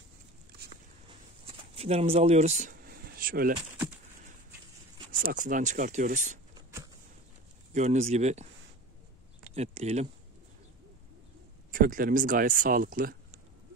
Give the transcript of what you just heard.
Fidanımızı alıyoruz. Şöyle saksıdan çıkartıyoruz. Gördüğünüz gibi netleyelim. Köklerimiz gayet sağlıklı.